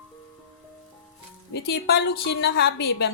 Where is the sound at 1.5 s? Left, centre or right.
Left.